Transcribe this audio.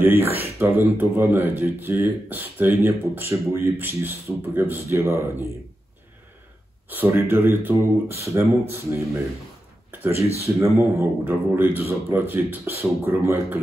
Jejichž talentované děti stejně potřebují přístup ke vzdělání. Solidaritou s nemocnými, kteří si nemohou dovolit zaplatit soukromé.